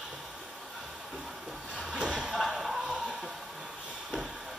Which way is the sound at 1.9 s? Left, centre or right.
Centre.